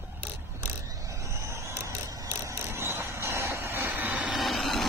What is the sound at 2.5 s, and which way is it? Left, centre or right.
Vehicle, right.